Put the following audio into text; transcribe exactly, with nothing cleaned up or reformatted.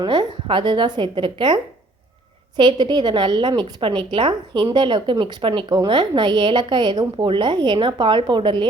அதுதான் சேர்த்துருக்கேன். சேர்த்துட்டு இதை நல்லா மிக்ஸ் பண்ணிக்கலாம். இந்த அளவுக்கு மிக்ஸ் பண்ணிக்கோங்க. நான் ஏலக்காய் எதுவும் போடல, ஏன்னா பால் பவுடர்லேயே.